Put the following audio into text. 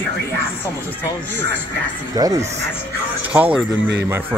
It's almost as tall as you. That is taller than me, my friend.